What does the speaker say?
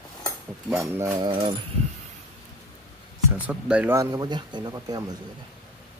Một bản sản xuất Đài Loan các bác nhé. Đây nó có tem ở dưới đây.